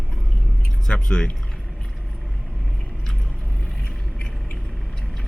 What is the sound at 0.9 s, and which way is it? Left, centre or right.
Speech, centre.